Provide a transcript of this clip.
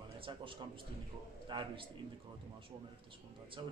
Et sä koskaan pysty niinku täydellisesti integroitumaan Suomen yhteiskuntaan. Et se on.